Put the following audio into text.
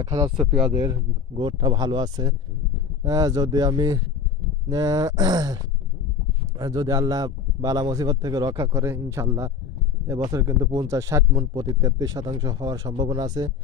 দেখা যাচ্ছে পেঁয়াজের গোড়টা ভালো আছে। যদি আল্লাহ বালা মুসিবত থেকে রক্ষা করে ইনশাল্লাহ এবছর কিন্তু 50-60 মণ প্রতি 33% হওয়ার সম্ভাবনা আছে।